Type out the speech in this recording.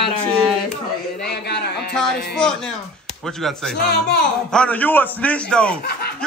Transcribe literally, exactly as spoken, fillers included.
They got our I'm tired as fuck now. What you got to say, Hunter? Hunter, you a snitch though.